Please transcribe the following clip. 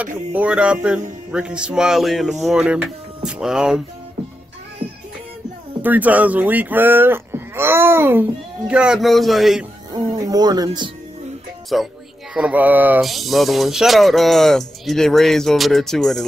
Board hopping, Rickey Smiley in the morning. 3 times a week, man. Oh, God knows I hate mornings. So, one of another one. Shout out DJ Ray's over there too at